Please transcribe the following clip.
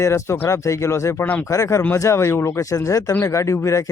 રસ્તો ખરાબ થઈ ગયેલો છે, પણ આમ ખરેખર મજા આવે એવું લોકેશન છે. તમને ગાડી ઊભી રાખી.